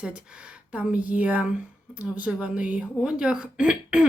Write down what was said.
Там є вживаний одяг.